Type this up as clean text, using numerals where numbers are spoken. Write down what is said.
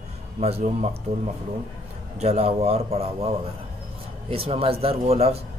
मज़लूम, मक़तूल, मख़लूम, जला हुआ और पड़ा हुआ वगैरह। इसमें मज़दर वो लफ्ज़।